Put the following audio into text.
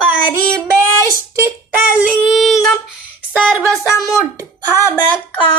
परिवेष्टितलिङ्गं सर्वसमुद्भव।